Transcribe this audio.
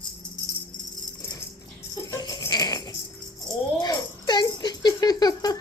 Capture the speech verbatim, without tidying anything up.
오. 땡.